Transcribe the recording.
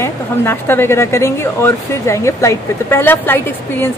तो हम नाश्ता वगैरह करेंगे और फिर जाएंगे फ्लाइट पे। तो पहला फ्लाइट एक्सपीरियंस।